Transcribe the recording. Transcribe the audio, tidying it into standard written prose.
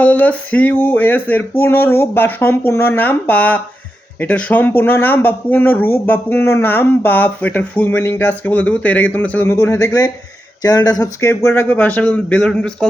হলো সিওএস এর পূর্ণ রূপ বা সম্পূর্ণ নাম, বা এটার সম্পূর্ণ নাম বা পূর্ণ রূপ বা পূর্ণ নাম বা এটার ফুল মিনিংটা আজকে বলে দেবো। তো এর আগে তোমরা চ্যানেল নতুন হয়ে থাকলে চ্যানেলটা সাবস্ক্রাইব করে রাখবে, পাশে bell button press.